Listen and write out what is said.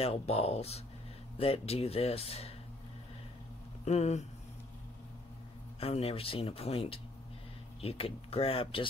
Balls that do this. I've never seen a point you could grab just.